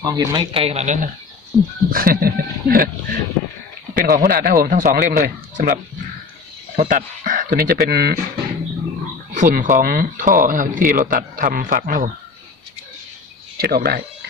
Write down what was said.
มองเห็นไหมไกลขนาดนั้นนะ เป็นของคุณอาจนะครับผมทั้งสองเล่มเลยสำหรับ หัวตัดตัวนี้จะเป็น ฝุ่นของท่อนะครับที่เราตัดทำฝักนะครับผม เช็ดออกได้